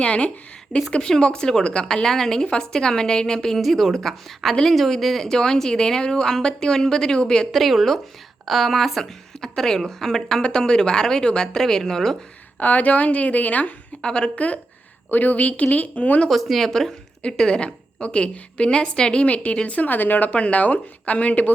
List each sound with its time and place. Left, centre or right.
0.0 s a woman's voice: left
3.6 s a woman's voice: centre
7.5 s a woman's voice: centre
11.6 s speech: centre
12.5 s a woman's voice: left
14.0 s a woman's voice: left
14.3 s a woman's voice: left
15.1 s a woman's voice: left
16.3 s a woman's voice: centre
17.6 s a woman's voice: left
20.3 s a woman's voice: left